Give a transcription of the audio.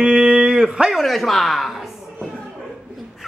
はい、お願いします。